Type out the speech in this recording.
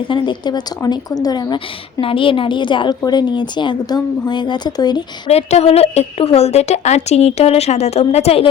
এখানে দেখতে পাচ্ছ অনেকক্ষণ ধরে আমরা নাড়িয়ে নাড়িয়ে জাল করে নিয়েছি, একদম হয়ে গেছে তৈরি। গুড়েরটা হলো একটু হলদেটে আর চিনিটা হলো সাদা। তোমরা চাইলে।